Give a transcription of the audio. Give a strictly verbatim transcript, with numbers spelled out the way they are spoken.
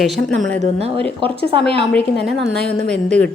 ശേഷം നമ്മളിതൊന്ന് ഒരു കുറച്ച് സമയം ആകുമ്പോഴേക്കും തന്നെ നന്നായി ഒന്ന് വെന്ത് കിട്ടും.